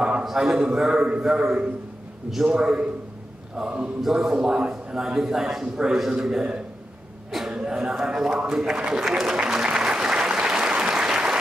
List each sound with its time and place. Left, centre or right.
0.2 s a man's voice: centre
7.2 s a sound: centre
7.5 s a man's voice: centre
9.4 s applause: centre